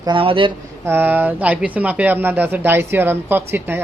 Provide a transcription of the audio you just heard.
কারণ আমাদের আইপিসি মাপে আপনার আছে ডাইসি আর ককসিট নাই।